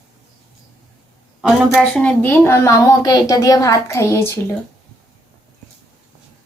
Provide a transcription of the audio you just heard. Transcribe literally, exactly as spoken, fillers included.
অন্নপ্রাশনের দিন ওর মামু ওকে এটা দিয়ে ভাত খাইয়েছিল।